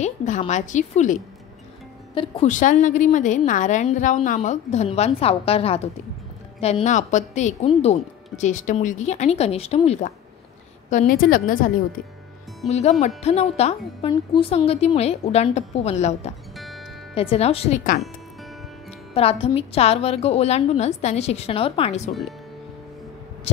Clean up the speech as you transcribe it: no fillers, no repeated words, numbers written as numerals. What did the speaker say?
घामाची फुले. तर खुशाल नगरीमध्ये नारायणराव नामक धनवान सावकार राहत होते. त्यांना अपत्य एकूण दोन, ज्येष्ठ मुलगी आणि कनिष्ठ मुलगा. कन्येचे लग्न झाले होते. मुलगा मठ्ठ नव्हता, पण कुसंगतीमुळे उडाणटप्पू बनला होता. त्याचे नाव श्रीकांत. प्राथमिक 4 वर्ग ओलांडूनच त्याने शिक्षणावर पाणी सोडले.